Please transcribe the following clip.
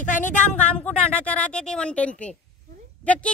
नहीं थे, हम गांव को डांडा चराते थे वन टाइम पे। जबकि।